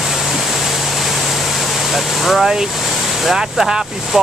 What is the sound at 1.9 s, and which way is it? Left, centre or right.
Speech, centre.